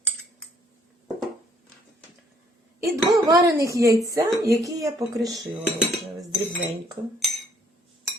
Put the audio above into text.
І два варених яйця, які я покришила вже ось дрібненько.